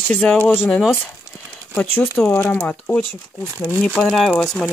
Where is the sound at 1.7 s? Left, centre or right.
Left.